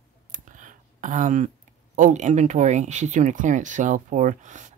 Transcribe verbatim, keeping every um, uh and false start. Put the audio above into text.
Um, old inventory. She's doing a clearance sale for